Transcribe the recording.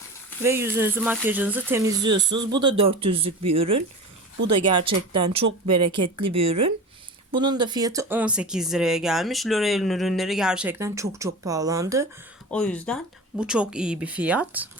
Ve yüzünüzü, makyajınızı temizliyorsunuz. Bu da 400'lük bir ürün. Bu da gerçekten çok bereketli bir ürün. Bunun da fiyatı 18 liraya gelmiş. L'Oreal'in ürünleri gerçekten çok çok pahalandı. O yüzden bu çok iyi bir fiyat.